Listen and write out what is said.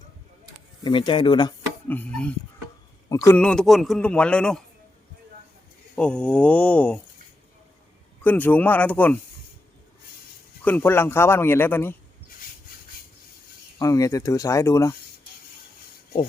เดี๋ยวแม่ใจให้ดูนะ อื้อหือ มันขึ้นนู่นทุกคนขึ้นทุกวันเลยนู่น โอ้โห ขึ้นสูงมากนะทุกคน ขึ้นพ้นหลังคาบ้านบางเหยียดแล้วตอนนี้ เอาบางเหยียดจะถือสายให้ดูนะ โอ้